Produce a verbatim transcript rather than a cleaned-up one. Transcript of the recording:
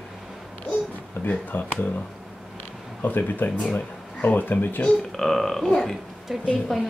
A bit of tartar lah. How's the appetite good, right? How was temperature? Uh, okay. Thirty-eight point.